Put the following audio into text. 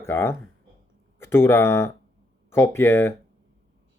Która kopie.